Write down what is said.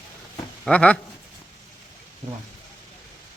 Ha, ha.